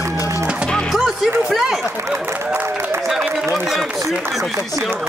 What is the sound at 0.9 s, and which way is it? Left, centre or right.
Music, centre.